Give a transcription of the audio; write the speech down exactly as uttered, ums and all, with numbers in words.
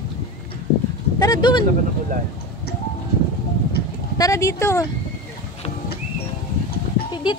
Tara dun. Tara dito. Dito.